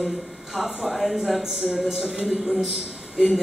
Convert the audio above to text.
KFOR-Einsatz, das verbindet uns in